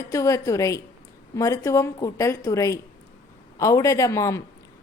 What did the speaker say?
மருத்துவத்துறை மருத்துவம் கூட்டல் துறை. ஔடதமாம்.